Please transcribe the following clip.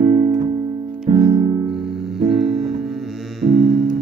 (no speech)